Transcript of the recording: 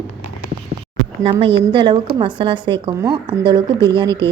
நம்ம எந்த அளவுக்கு மசாலா சேர்க்கோமோ அந்த அளவுக்கு பிரியாணி.